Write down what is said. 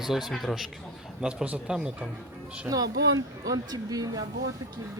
Зовсім трошки. У нас просто темно там ще. Ну, або он ті білі, або такі.